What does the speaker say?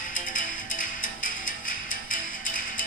(no speech)